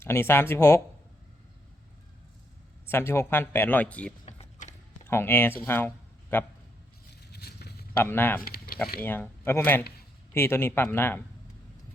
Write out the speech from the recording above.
อันนี้ 36,800 กีบ ห้องแอร์ซุมเฮากับปั๊มน้ำกับอีหยัง เอ้ย บ่แม่น พี่ ตัวนี้ปั๊มน้ำ